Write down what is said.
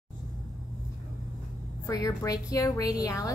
For your brachioradialis